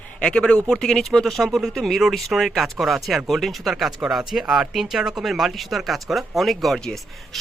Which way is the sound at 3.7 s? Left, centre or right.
Centre.